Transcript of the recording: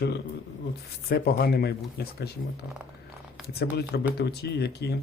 В це погане майбутнє, скажімо так. І це будуть робити ті, які.